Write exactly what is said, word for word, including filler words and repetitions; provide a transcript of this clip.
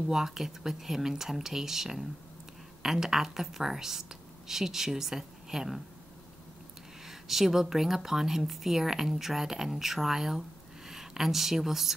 Walketh with him in temptation, and at the first she chooseth him. She will bring upon him fear and dread and trial, and she will.